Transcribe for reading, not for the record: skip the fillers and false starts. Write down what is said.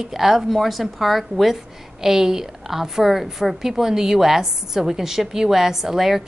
Of Morrison Park with a for people in the U.S., so we can ship U.S., a layer.